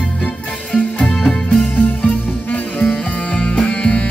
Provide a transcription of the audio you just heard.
(no speech)